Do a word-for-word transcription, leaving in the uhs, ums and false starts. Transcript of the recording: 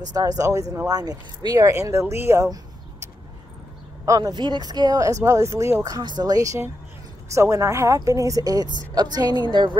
The stars are always in alignment. We are in the Leo on the Vedic scale as well as Leo constellation. So when our happenings, it's obtaining the